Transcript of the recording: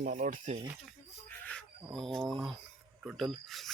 मला वाटते टोटल.